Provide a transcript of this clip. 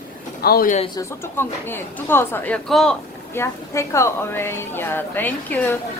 아우, 야, 진짜 소뚜껑이 뜨거워서. 야, go. 야, take away. 야, thank you.